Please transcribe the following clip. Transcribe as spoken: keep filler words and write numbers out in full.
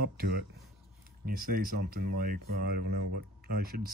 Up to it. And you say something like, well, I don't know what I should